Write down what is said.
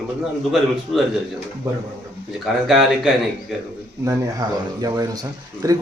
आणि दुपारी म्हणजे सुधारी झाली. बरोबर बरोबर. म्हणजे खाण्यात काय आले काय नाही काय. नाही नाही, हां, या वयानुसार तरी.